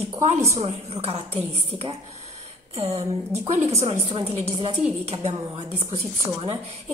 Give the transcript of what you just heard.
Quali sono le loro caratteristiche, di quelli che sono gli strumenti legislativi che abbiamo a disposizione e